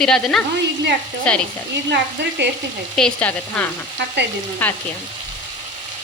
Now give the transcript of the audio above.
ಅದನ್ನ? ಹಾಂ, ಈಗಲೇ ಹಾಕ್ತೇವೆ. ಸರಿ. ಈಗಲೇ ಹಾಕಿದ್ರೆ ಟೇಸ್ಟಿಗೆ ಆಯ್ತು. ಟೇಸ್ಟ್ ಆಗುತ್ತೆ. ಹಾಂ. ಹಾಕ್ತಾ ಇದ್ದೀನಿ ನೋಡಿ. ಹಾಕಿ.